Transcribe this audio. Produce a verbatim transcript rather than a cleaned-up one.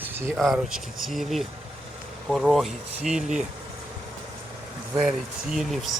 Всі арочки цілі, пороги цілі, двері цілі, все.